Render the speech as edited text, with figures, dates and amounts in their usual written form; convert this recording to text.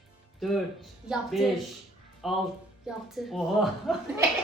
4, Yaptı. 5, 6. Yaptı. Oha.